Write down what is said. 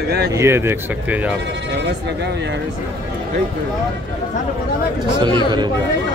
ये देख सकते हैं आप, तसल्ली करेंगे।